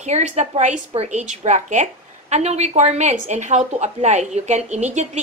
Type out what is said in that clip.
Here's the price per age bracket. Anong requirements and how to apply? You can immediately